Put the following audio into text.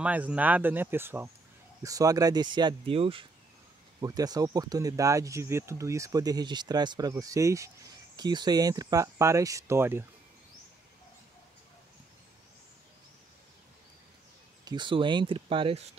Mais nada, né, pessoal? E só agradecer a Deus por ter essa oportunidade de ver tudo isso, poder registrar isso para vocês, que isso aí entre para a história. Que isso entre para a história.